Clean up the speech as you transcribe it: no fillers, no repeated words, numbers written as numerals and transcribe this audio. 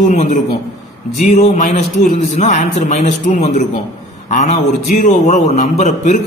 வந்திருக்கும். 0 -2 இருந்துச்சுன்னா ஆன்சர் -2 வந்திருக்கும். ஆனா ஒரு ஜீரோவோட ஒரு நம்பரை பெருக்க.